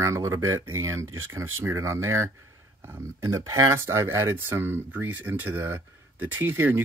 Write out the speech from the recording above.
Around a little bit and just kind of smeared it on there. In the past, I've added some grease into the teeth here, and you